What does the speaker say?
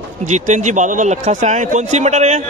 जितेंद्र जी बालोदा लखा से आए। कौन सी मटर है?